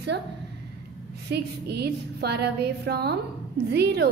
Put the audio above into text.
6 is far away from 0.